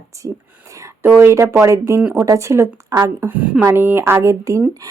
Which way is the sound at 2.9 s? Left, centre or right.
Right.